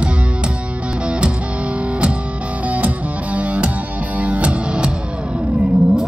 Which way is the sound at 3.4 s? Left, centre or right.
Right.